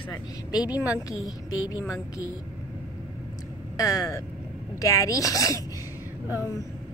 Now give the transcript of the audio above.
Baby monkey, baby monkey, daddy.